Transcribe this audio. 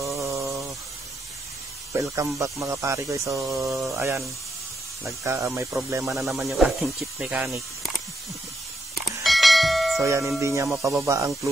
Welcome back mga pare ko. So ayan, may problema na naman yung ating chief mechanic. So yan, hindi niya mapababa ang